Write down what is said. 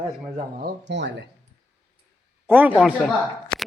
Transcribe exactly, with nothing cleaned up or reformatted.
બસ મજામાં હો. શું હાલે? કોણ કોણ છે?